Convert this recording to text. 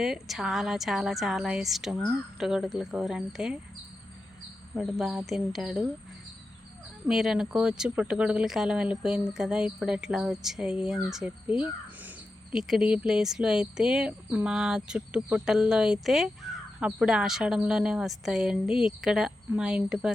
చాలా చాలా చాలా ఇష్టము పుట్టగొడుగుల కూర అంటే. వాడు బాగా తింటాడు. మీరు అనుకోవచ్చు పుట్టగొడుగుల కాలం వెళ్ళిపోయింది కదా, ఇప్పుడు ఎట్లా వచ్చాయి అని చెప్పి. ఇక్కడ ఈ ప్లేస్లో అయితే మా చుట్టూ పుట్టల్లో అయితే అప్పుడు ఆషాఢంలోనే వస్తాయండి. ఇక్కడ మా ఇంటి పక్క.